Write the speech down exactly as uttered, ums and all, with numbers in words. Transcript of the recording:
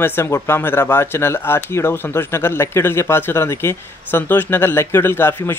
S M goat farm Hyderabad channel. आज की video Santosh Nagar lucky hotel के पास की तरह देखिए, संतोष नगर लकी होटल काफ़ी।